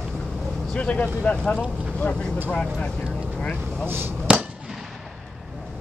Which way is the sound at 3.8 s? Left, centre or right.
Right.